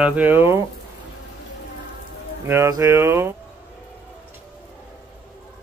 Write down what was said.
안녕하세요. 안녕하세요.